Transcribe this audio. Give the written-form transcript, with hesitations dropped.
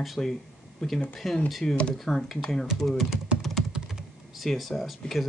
We can append to the current ContainerFluid CSS because